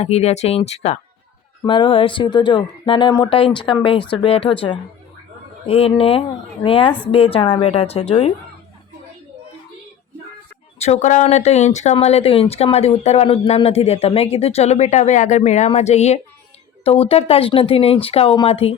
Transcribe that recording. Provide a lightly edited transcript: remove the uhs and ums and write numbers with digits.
નાખી રહ્યા છે હિંચકા. મારો હર્ષિવ તો જો નાના મોટા હિંચકામાં બેઠો છે. એને રેયાંશ બે જણા બેઠા છે, જોયું? છોકરાઓને તો હિંચકા મળે તો હિંચકામાંથી ઉતરવાનું જ નામ નથી દેતા. મેં કીધું, ચલો બેટા, હવે આગળ મેળામાં જઈએ, તો ઉતરતા જ નથી ને હિંચકાઓમાંથી.